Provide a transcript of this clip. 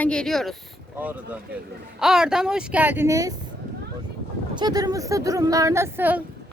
Geliyoruz. Ağrı'dan geliyoruz. Ağrı'dan hoş geldiniz. Çadırımızda durumlar nasıl?